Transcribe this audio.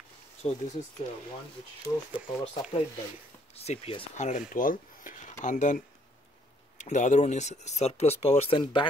So this is the one which shows the power supplied by CPS, 112, and then the other one is surplus power sent back.